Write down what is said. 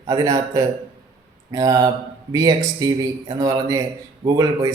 അതിനകത്ത് BXTV എന്ന് പറഞ്ഞ് ഗൂഗിളിൽ പോയി.